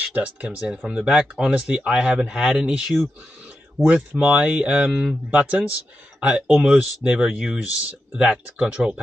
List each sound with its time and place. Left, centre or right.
0.1 s speech: right
0.7 s speech: centre
3.8 s speech: right
7.6 s speech: right
8.3 s speech: centre